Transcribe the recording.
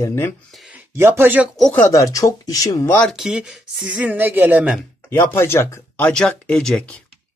Yapacak o kadar çok işim var ki sizinle gelemem. Yapacak, acak, ecek.